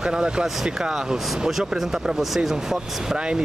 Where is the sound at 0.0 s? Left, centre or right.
Right.